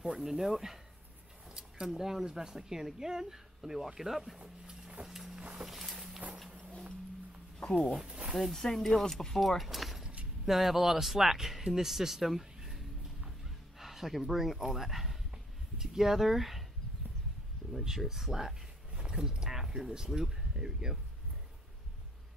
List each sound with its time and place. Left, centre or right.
0.2 s speech: centre
1.5 s a sound: centre
1.9 s speech: centre
4.4 s speech: centre
5.0 s vehicle: centre
5.4 s vehicle: right
5.7 s walk: centre
8.0 s speech: right
8.4 s speech: centre
15.3 s a sound: centre
17.7 s speech: centre